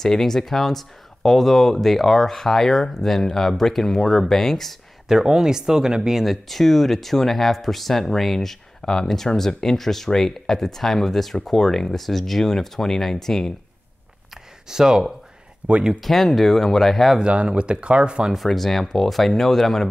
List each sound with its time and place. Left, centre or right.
0.0 s speech: centre
5.0 s speech: centre
6.2 s speech: centre
14.3 s a sound: centre
15.9 s speech: centre
17.2 s speech: right
18.3 s speech: centre